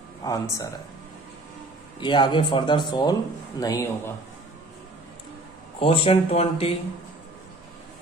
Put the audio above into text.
Answer है। ये आगे फर्दर सोल्व नहीं होगा। क्वेश्चन 20।